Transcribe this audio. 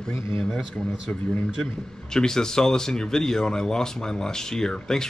And that's going out to a viewer named Jimmy. Jimmy says, saw this in your video and I lost mine last year. Thanks.